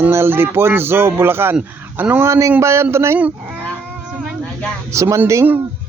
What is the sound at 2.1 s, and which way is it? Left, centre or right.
Speech, right.